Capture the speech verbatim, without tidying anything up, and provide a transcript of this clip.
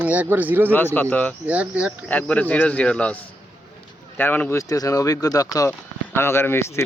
একবারে zero zero. Loss কত? এক এক একবারে zero zero loss. তার মানে বুঝতেছেন অভিজ্ঞ দক্ষ আমাদের মিস্ত্রি।